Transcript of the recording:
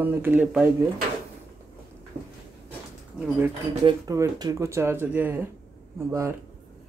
करने के लिए पाइप है और बैटरी, एक तो बैटरी को चार्ज दिया है बाहर।